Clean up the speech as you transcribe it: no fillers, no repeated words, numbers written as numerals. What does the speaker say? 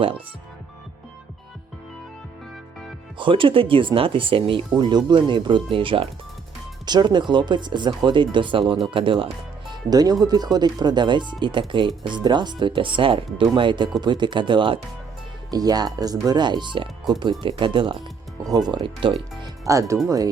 Велс. Хочете дізнатися мій улюблений брудний жарт? Чорний хлопець заходить до салону Кадилак. До нього підходить продавець і такий: "Здрастуйте, сер, думаєте купити Кадилак?" "Я збираюся купити Кадилак", говорить той. "А думаю